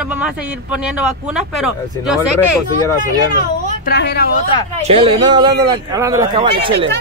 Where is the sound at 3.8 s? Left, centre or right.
Left.